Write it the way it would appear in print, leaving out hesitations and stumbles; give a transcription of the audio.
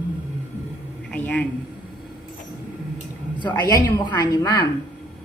Ayan. So, ayan yung mukha ni ma'am.